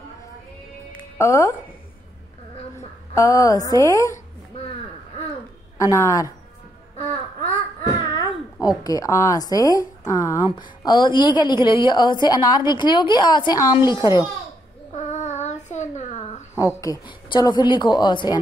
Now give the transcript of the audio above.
अ से अनार। ओके, आ से आम। अ, ये क्या लिख रहे हो? ये अ से अनार लिख रहे हो कि आ से आम लिख रहे हो? ओके, चलो फिर लिखो अ से।